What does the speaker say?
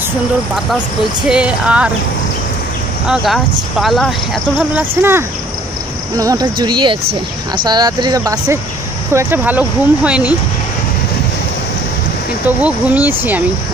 সুন্দর বাতাস বইছে আর গাছপালা এত ভালো লাগছে না, মানে মনটা জুড়িয়ে আছে। আর সারা রাত্রি তো বাসে খুব একটা ভালো ঘুম হয়নি, কিন্তু তবুও ঘুমিয়েছি আমি।